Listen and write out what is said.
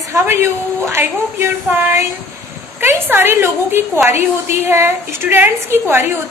How are you? I hope you are fine. कई सारे लोगों की क्वारी होती है, स्टूडेंट्स की क्वारी होती।